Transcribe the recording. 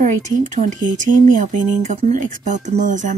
18, 2018, the Albanian government expelled the Mulazam